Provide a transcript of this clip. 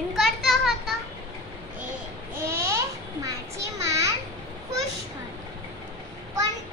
કરતો હતો. એ માછીમાર ખુશ હતો, પણ.